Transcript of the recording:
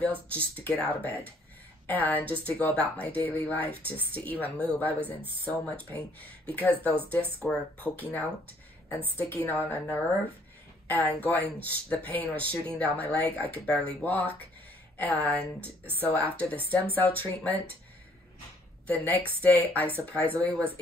Just to get out of bed and just to go about my daily life, just to even move. I was in so much pain because those discs were poking out and sticking on a nerve and going, the pain was shooting down my leg. I could barely walk. And so after the stem cell treatment, the next day I surprisingly was